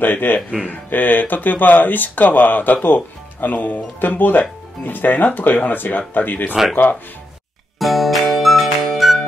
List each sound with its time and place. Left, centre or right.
0.0 s speech: left
7.8 s music: centre